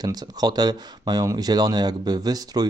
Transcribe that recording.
Ten hotel mają zielony jakby wystrój.